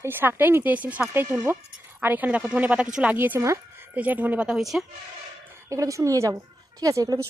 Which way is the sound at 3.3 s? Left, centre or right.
Right.